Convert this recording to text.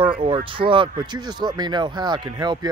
or a truck, but you just let me know how I can help you.